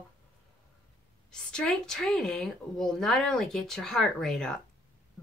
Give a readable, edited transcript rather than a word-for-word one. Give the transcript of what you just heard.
Strength training will not only get your heart rate up,